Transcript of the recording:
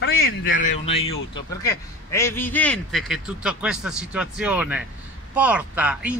Prendere un aiuto, perché è evidente che tutta questa situazione porta in